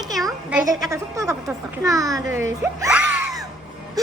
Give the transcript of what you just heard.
할게요. 네. 이제 약간 속도가 붙었어. 하나, 둘, 셋.